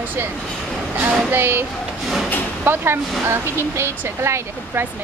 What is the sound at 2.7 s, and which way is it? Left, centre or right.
Speech, right.